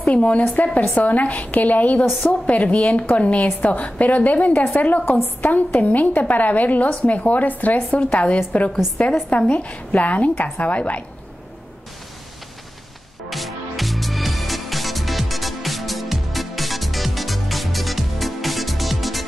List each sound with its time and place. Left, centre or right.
0.1 s a woman's voice: left
13.3 s music: centre